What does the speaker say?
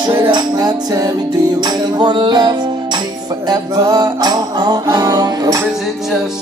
Straight up now, tell me, do you really wanna love me forever? Oh, oh, oh. Or is it just